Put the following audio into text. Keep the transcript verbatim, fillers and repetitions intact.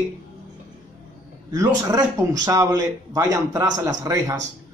Los responsables vayan tras las rejas.